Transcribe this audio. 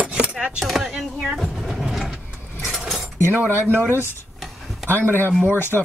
spatula in here. You know what I've noticed? I'm going to have more stuff.